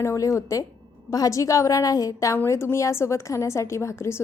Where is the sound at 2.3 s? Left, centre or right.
Left.